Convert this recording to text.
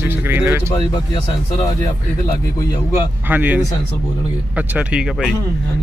سکرین دے وچ۔ بھاجی باقی آ سینسر آ، جے ایہدے لاگے کوئی آؤ گا، ایہدے سینسر بولن گے۔ اچھا، ٹھیک ہے بھائی۔ ہاں جی۔